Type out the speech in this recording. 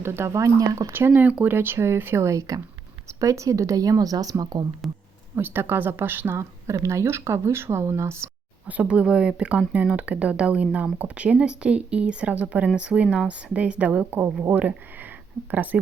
Додавання копченої курячої філейки. Спеції додаємо за смаком. Ось така запашна рибна юшка вийшла у нас. Особливої пікантної нотки додали нам копченості і зразу перенесли нас десь далеко в гори краси.